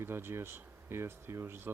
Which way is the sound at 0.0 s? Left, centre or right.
Right.